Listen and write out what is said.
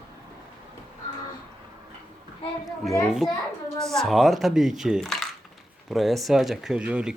Yorulduk. Sığar tabii ki. Buraya sığacak. Şöyle.